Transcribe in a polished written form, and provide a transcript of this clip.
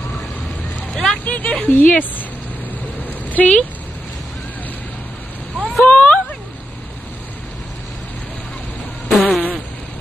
Lucky girl. Yes. 3, 4.